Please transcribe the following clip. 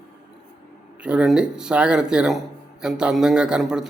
చూడండి, సాగర తీరం ఎంత అందంగా కనపడుతుంది.